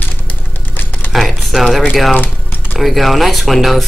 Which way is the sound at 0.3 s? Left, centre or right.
Left.